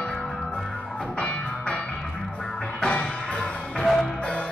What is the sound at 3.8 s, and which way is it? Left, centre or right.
Music, centre.